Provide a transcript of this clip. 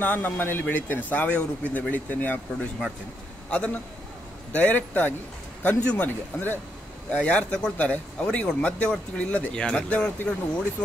ನಾನು ನಮ್ಮ ಮನೆಯಲ್ಲಿ ಬೆಳೀತೇನೆ, ಸಾವಯವ ರೂಪದಿಂದ ಬೆಳೀತೇನೆ, ಪ್ರೊಡ್ಯೂಸ್ ಮಾಡ್ತೇನೆ. ಅದನ್ನು ಡೈರೆಕ್ಟಾಗಿ ಕನ್ಸ್ಯೂಮರ್ಗೆ, ಅಂದರೆ ಯಾರು ತಗೊಳ್ತಾರೆ ಅವರಿಗೆ, ಮಧ್ಯವರ್ತಿಗಳಿಲ್ಲದೆ, ಮಧ್ಯವರ್ತಿಗಳನ್ನು ಓಡಿಸುವ.